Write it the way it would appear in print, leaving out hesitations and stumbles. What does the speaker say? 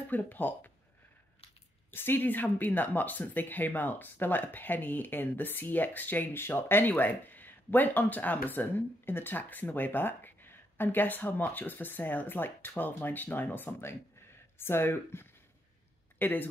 Quid a pop. CDs haven't been that much since they came out. They're like a penny in the CXchange shop. Anyway, went onto Amazon in the taxi on the way back, and guess how much it was for sale? It was like 12.99 or something. So it is.